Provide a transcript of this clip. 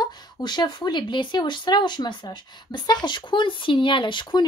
وشافوا les blessés واش صرا واش ما صراش. بصح شكون signala؟ شكون؟